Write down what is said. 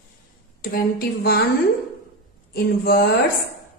21 inverse.